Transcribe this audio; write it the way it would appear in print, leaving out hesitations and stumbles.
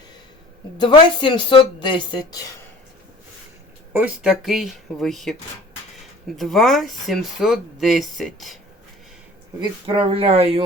2710. Ось такий вихід. 2710. Відправляю.